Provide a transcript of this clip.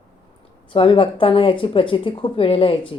स्वामी भक्तांना याची प्रचिती खूप वेळेला यायची.